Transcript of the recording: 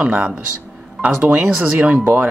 As doenças irão embora.